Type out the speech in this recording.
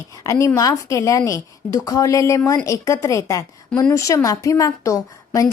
आणि माफ केल्याने दुखावलेले मन एकत्र येतात. मनुष्य माफी मागतो म्हणजे.